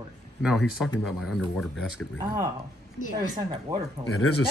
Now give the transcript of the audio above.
No, he's talking about my underwater basket weaving. Oh. Yeah. I was talking about water polo. It is a